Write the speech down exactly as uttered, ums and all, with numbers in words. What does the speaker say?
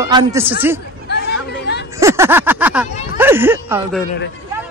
अनि त्यसपछि आउँदैन रे।